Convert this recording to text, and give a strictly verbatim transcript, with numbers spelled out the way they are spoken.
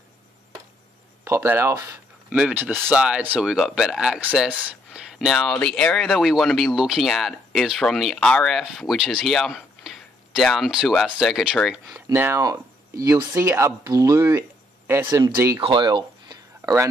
Pop that off, move it to the side so we've got better access. Now the area that we want to be looking at is from the R F, which is here, down to our circuitry. Now you'll see a blue S M D coil around.